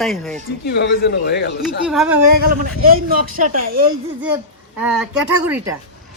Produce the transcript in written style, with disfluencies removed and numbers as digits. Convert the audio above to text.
হয়েছে। কি কিভাবে যেন হয়ে গেল, কি কিভাবে হয়ে গেল, মানে এই নকশাটা, এই যে ক্যাটাগরিটা।